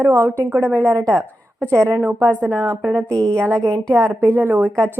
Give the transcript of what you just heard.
Outing కూడా వెళ్ళారట. చరణ్, ఉపాసన, ప్రణతి, అలాగే ఎన్టీఆర్ పిల్లలు, ఇక.